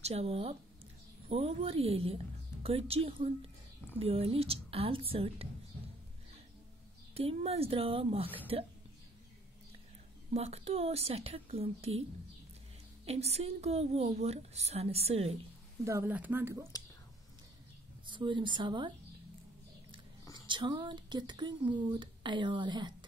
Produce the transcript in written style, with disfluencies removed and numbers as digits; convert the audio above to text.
جواب، ووُر ییٚلہِ کٔتجہِ ہُنٛد بیٲلِچ اَل ژٔٹ، تَمہِ منٛز درٛاو مۄختہٕ۔ مۄختہٕ اوس سٮ۪ٹھاہ قۭمتی۔ اَمہِ سۭتۍ گوٚو وووُر سۄنہٕ سٲوۍ، دولت مند گوٚو۔ ژوٗرِم سوال، چھان کِتھ کٔنۍ موٗد عیال ہٮ۪تھ؟